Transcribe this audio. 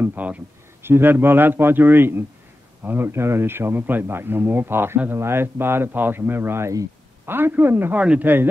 Possum. She said, well, that's what you're eating. I looked at her and just shoved my plate back. No more possum. That's the last bite of possum ever I eat. I couldn't hardly tell you.